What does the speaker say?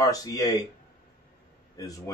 RCA is